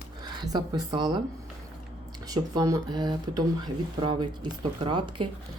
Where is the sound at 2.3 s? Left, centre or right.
Centre.